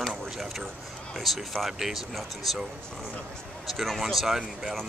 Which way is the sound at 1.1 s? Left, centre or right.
Centre.